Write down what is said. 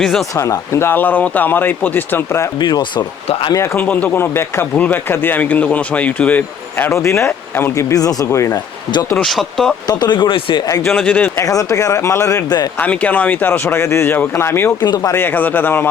Business হয় না। কিন্তু আল্লাহর রহমতে আমার এই প্রতিষ্ঠান প্রায় 20 বছর, তো আমি এখন পর্যন্ত কোনো ব্যাখ্যা, ভুল ব্যাখ্যা দিয়ে আমি কিন্তু কোনো সময় ইউটিউবে অ্যাডও দিই না, এমনকি বিজনেসও করি না। যতটুকু সত্য ততটুকু উড়েছে। একজনে যদি 1000 টাকার মালের রেট দেয়, আমি কেন 1300 টাকা দিয়ে যাবো? কেন আমিও কিন্তু পারি 1000 টাকা আমার।